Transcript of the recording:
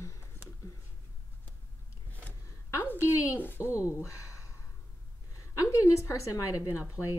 I'm getting this person might have been a player.